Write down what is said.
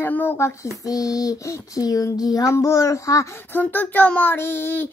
세모가 키씨 기운 기현불화 손톱 저머리.